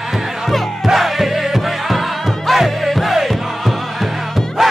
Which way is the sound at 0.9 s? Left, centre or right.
Centre.